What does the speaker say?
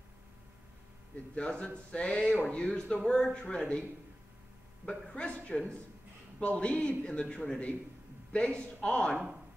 It doesn't say or use the word Trinity, but Christians believe in the Trinity based on